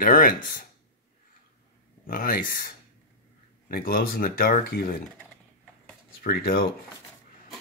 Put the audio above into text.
Endurance. Nice. And it glows in the dark even. It's pretty dope.